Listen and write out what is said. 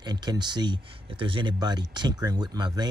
and can see if there's anybody tinkering with my van.